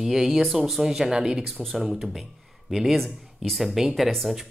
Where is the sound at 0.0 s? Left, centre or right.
Centre.